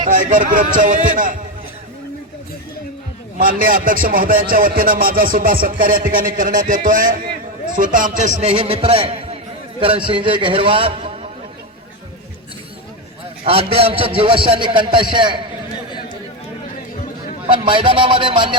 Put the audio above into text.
Tiger ग्रुपच्या वतीनं, माननीय अध्यक्ष महोदयांच्या वतीनं माझा सुद्धा सत्कार या ठिकाणी करण्यात येतोय. स्वतः आमचे स्नेही मित्र आहे करण सिंहजी गहिरवार, अगदी आमचे जीवाशी आणि कंठाशी आहे, पण मैदानामध्ये मान्य.